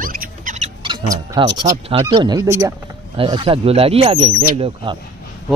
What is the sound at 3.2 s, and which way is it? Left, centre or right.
Speech, right.